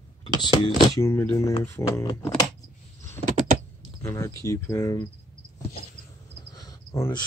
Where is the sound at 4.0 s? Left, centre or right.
Centre.